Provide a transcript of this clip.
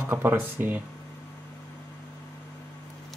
По России.